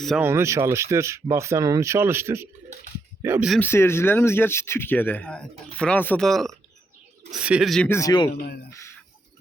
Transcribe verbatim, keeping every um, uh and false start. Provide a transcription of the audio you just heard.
Sen onu çalıştır. Bak sen onu çalıştır. Ya bizim seyircilerimiz gerçi Türkiye'de. Aynen. Fransa'da seyircimiz yok. Aynen, aynen.